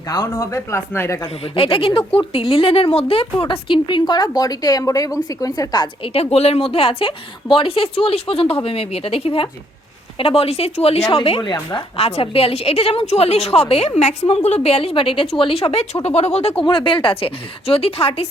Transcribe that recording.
Gown হবে plus নাইরা কাট হবে। এটা কিন্তু কুর্তি লিলেনের মধ্যে, পুরোটা স্ক্রিন প্রিন্ট করা, বডিতে এমব্রয়ডারি এবং সিকোয়েন্সের কাজ। এটা গোলের মধ্যে আছে। বডি সাইজ 44 পর্যন্ত হবে মেবি। এটা দেখি ভাইয়া, এটা বডি সাইজ 44 হবে। বলি আমরা। আচ্ছা, 42। এটা যেমন 44 হবে, ম্যাক্সিমাম গুলো 42, বাট এটা 44 হবে। ছোট বড় বলতে কোমরে বেল্ট আছে। যদি 30।